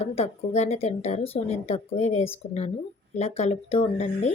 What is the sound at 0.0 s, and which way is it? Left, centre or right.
A woman's voice, left.